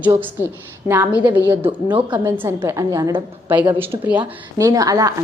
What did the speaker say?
జోక్స్కి నా మీద వేయొద్దు, నో కమెంట్స్ అని అనడం, పైగా విష్ణుప్రియ నేను అలా.